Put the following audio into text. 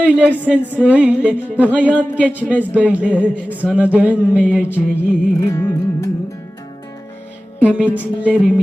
Söylersen söyle, bu hayat geçmez böyle, sana dönmeyeceğim. Ümitlerimi.